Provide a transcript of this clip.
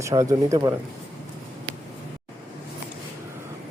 সাহায্য নিতে পারেন।